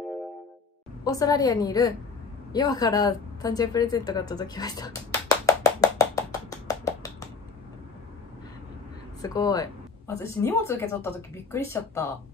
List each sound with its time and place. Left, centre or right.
1.0 s a woman's voice: centre
6.5 s a sound: centre
9.2 s speech: centre